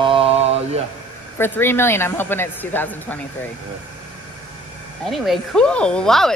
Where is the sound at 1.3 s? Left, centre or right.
Centre.